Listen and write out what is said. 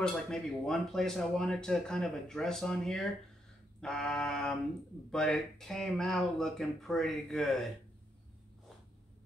Was like maybe one place I wanted to kind of address on here, but it came out looking pretty good.